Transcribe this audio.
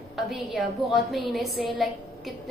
अभी क्या बहुत महीने से, लाइक कितने।